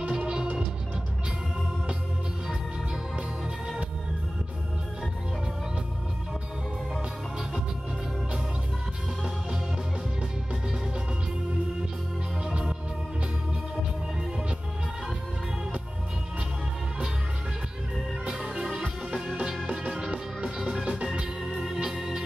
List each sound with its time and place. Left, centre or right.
0.1 s music: centre
18.2 s music: right
20.1 s music: right
21.0 s organ: right